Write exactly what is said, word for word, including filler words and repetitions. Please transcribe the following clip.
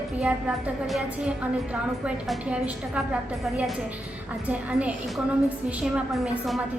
PR પ્રાપ્ત કર્યા છે અને ત્રાણું પોઈન્ટ અઠ્યાવીસ ટકા પ્રાપ્ત કર્યા છે આજે. અને ઇકોનોમિક્સ વિષયમાં પણ મેં સોમાંથી.